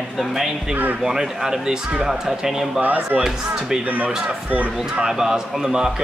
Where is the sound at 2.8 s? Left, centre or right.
Right.